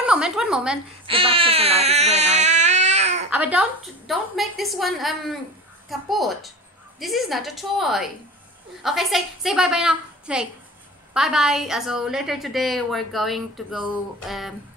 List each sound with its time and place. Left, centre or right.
0.0 s a woman's voice: centre
1.0 s speech: centre
3.3 s a woman's voice: centre